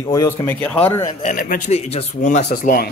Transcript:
The oils can make it hotter, and then eventually it just won't last as long.